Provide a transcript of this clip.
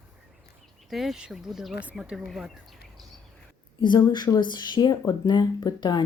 Те, що буде вас мотивувати. І залишилось ще одне питання.